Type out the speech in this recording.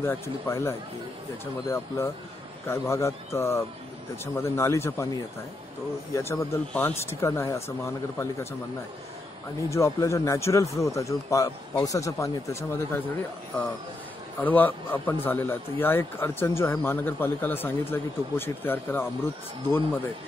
Actually पाहिलं आहे की याच्यामध्ये आपलं काय भागात त्याच्यामध्ये नालीचं पाणी येत आहे. तो याच्याबद्दल 5 ठिकाण आहे असं महानगरपालिकाचं म्हणणं आहे. आणि जो आपला जो नॅचरल फ्लो होता, जो पावसाचं पाणी आहे, त्याच्यामध्ये काहीतरी अडवा आपण झालेला आहे. तर या एक अडचण जो आहे, महानगरपालिकाला सांगितलं की टोपोशीट तयार करा अमृत 2मध्ये.